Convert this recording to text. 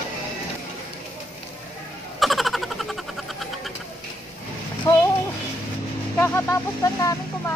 So, kakatapos lang namin kumain.